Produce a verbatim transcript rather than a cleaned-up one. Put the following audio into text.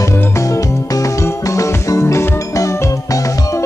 (no speech)